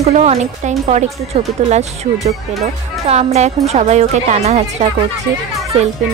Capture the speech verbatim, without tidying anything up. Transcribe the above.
গুলো অনেক টাইম পর একটু ছবি তোলার সুযোগ পেল, তো আমরা এখন সবাই ওকে টানা হ্যাচড়া করছি সেলফি।